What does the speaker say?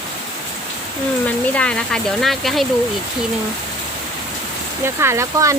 มันไม่ได้นะคะ เดี๋ยวน่าจะให้ดูอีกทีนึง เนี่ยค่ะ แล้วก็อัน